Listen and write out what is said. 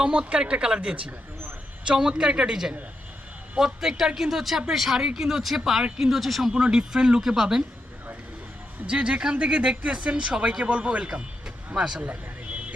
চমৎকার একটা কালার দিয়েছি, চমৎকার একটা ডিজাইন। প্রত্যেকটার কিন্তু হচ্ছে আপনার শাড়ির কিন্তু হচ্ছে পাড় কিন্তু হচ্ছে সম্পূর্ণ ডিফারেন্ট লুকে পাবেন। যে যেখান থেকে দেখতে এসেছেন সবাইকে বলবো welcome. মাশাআল্লাহ।